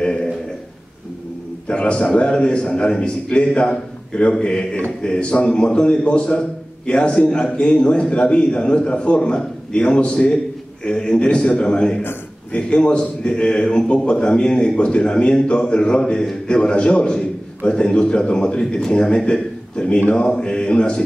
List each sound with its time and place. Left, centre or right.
1.7 s a man's voice: left